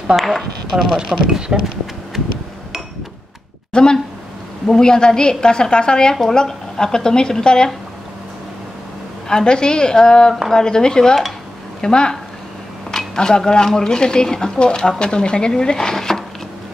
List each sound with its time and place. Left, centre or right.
0.1 s speech: centre
0.7 s speech: centre
3.7 s speech: centre
9.3 s speech: centre